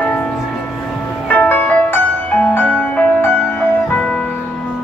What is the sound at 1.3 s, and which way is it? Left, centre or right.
Music, left.